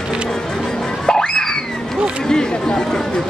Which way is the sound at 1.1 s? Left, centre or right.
Centre.